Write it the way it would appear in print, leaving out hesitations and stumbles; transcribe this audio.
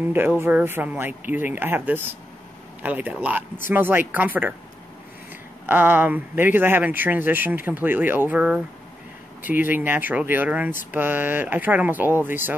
Over from like using, I have this, I like that a lot. It smells like comforter. Maybe because I haven't transitioned completely over to using natural deodorants, but I've tried almost all of these.